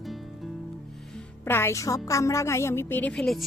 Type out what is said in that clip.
প্রায় সব কামরাঙাই আমি পেরে ফেলেছি।